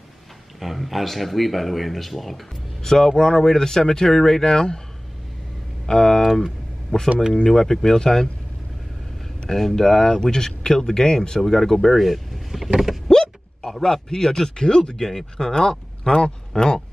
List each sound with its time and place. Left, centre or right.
0.6 s speech: centre
2.8 s speech: centre
4.5 s speech: left
5.9 s speech: left
7.4 s speech: centre
9.6 s speech: centre
13.1 s a sound: centre
14.0 s speech: left
15.0 s speech: centre; by 16.8 s left